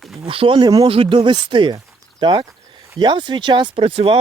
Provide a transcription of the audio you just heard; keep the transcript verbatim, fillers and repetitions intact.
що не можуть довести. Так? Я в свій час працював.